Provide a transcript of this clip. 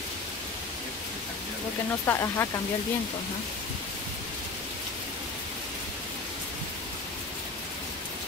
Porque no está, ajá, cambió el viento, ajá.